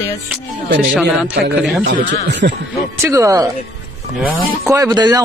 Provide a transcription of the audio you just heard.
这小男太可怜了，这个怪不得让。